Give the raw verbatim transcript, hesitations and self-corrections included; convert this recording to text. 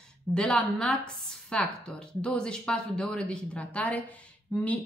De la Max Factor, douăzeci și patru de ore de hidratare,